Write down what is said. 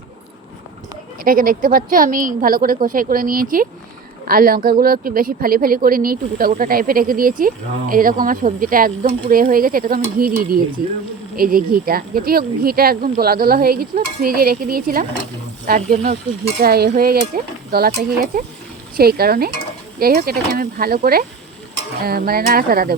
এটাকে দেখতে পাচ্ছ আমি ভালো করে কষাই করে নিয়েছি। আর লঙ্কাগুলো একটু বেশি ফালি ফালি করে নিয়ে একটু গোটা গোটা টাইপের রেখে দিয়েছি। এরকম আমার সবজিটা একদম পুরো হয়ে গেছে। এটাকে আমি ঘি দিয়ে দিয়েছি। এই যে ঘিটা, যেটি হোক ঘিটা একদম দোলা দোলা হয়ে গেছিলো, ফ্রিজে রেখে দিয়েছিলাম, তার জন্য একটু ঘিটা এ হয়ে গেছে, দলা পেকে গেছে, সেই কারণে। যাই হোক, এটাকে আমি ভালো করে মানে নাড়াচাড়া দেবো।